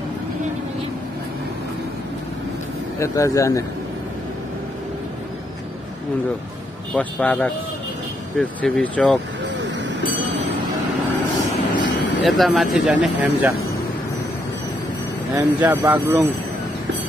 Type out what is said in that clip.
यता जाने उँधो बस पार्क, पृथ्वी चौक, यता माथि जाने हेम्जा, हेम्जा बागलुङ।